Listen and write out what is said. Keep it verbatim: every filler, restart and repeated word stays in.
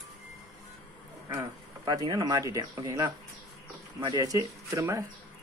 ஆ பார்த்தீங்கன்னா நான் மாட்டிட்டேன். ஓகேங்களா, மாட்டியாச்சு. திரும்ப.